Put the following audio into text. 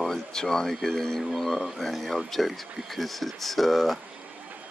Trying to get any more any objects because it's.